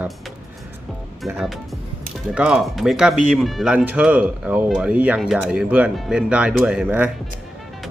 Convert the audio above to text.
นะครับ แล้วก็ Mega Beam Launcher โอ้อันนี้อย่างใหญ่เพื่อนๆเล่นได้ด้วยเห็นไหม